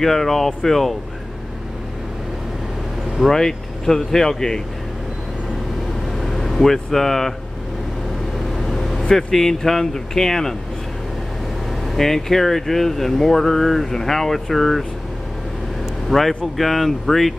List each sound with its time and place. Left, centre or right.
0.0 s speech: centre
3.3 s speech: centre
6.4 s speech: centre
8.5 s vehicle: centre
9.1 s speech: centre
11.8 s speech: centre
16.1 s speech: centre